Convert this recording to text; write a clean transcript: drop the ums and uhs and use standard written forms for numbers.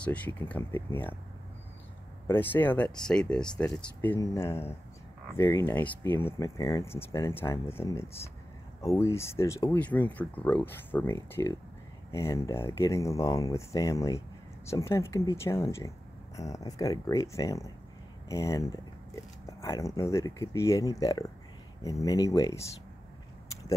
So she can come pick me up. But I say all that to say this, that it's been very nice being with my parents and spending time with them. There's always room for growth for me too. And getting along with family sometimes can be challenging. I've got a great family, and I don't know that it could be any better in many ways.